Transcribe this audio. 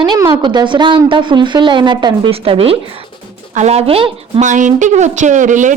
మాకు దసరా అంతా ఫుల్ఫిల్ అయినట్టు అనిపిస్తుంది. అలాగే మా ఇంటికి వచ్చే.